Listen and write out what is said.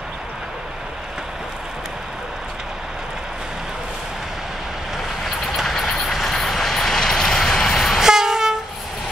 (no speech)